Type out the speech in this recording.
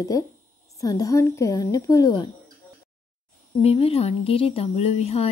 සඳහන් කරන්න පුළුවන්. මෙම රන්ගිරි දඹුලු විහාරය.